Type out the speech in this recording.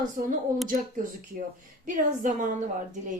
Sonra olacak gözüküyor. Biraz zamanı var dileğin.